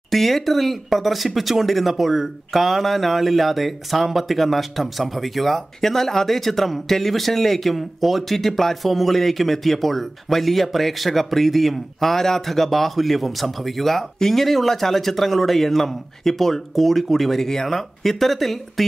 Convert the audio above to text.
തിയേറ്ററിൽ പ്രദർശിപ്പിച്ചുകൊണ്ടിരുന്നപ്പോൾ കാണാനാളില്ലാതെ സാമ്പത്തിക നഷ്ടം സംഭവിക്കുക. എന്നാൽ അതേ ചിത്രം ടെലിവിഷനിലേക്കും OTT പ്ലാറ്റ്ഫോമുകളിലേക്കും എത്തിയപ്പോൾ വലിയ പ്രേക്ഷക പ്രീതിയും ആരാധക ബാഹുല്യവും സംഭവിക്കുക. ഇങ്ങനെയുള്ള ചലച്ചിത്രങ്ങളുടെ എണ്ണം ഇപ്പോൾ കൂടിക്കൂടി വരികയാണ്. ഇത്തരത്തിൽ